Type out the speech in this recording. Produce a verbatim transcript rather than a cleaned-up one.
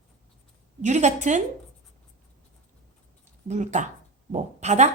유리 같은 물가, 뭐 바다?